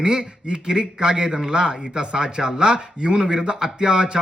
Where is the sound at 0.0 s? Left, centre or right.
Right.